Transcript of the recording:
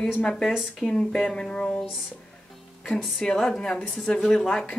I use my Bareskin Bare Minerals concealer. Now this is a really light